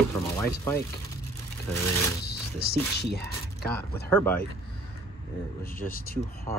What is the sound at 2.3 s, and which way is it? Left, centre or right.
Music, left.